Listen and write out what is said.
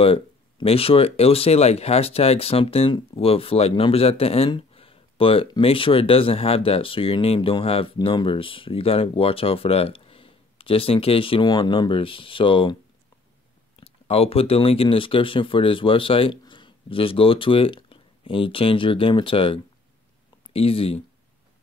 But make sure it'll say like hashtag something with like numbers at the end, but make sure it doesn't have that so your name don't have numbers. You got to watch out for that, just in case you don't want numbers. So I'll put the link in the description for this website. Just go to it and you change your gamer tag. Easy.